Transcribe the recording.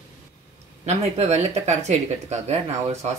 நம்ம இப்போ வெல்லத்தை கரைச்சி எடுக்கிறதுக்காக நான் ஒரு சாஸ்.